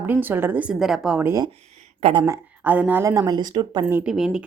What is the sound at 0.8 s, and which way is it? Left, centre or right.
Speech, centre.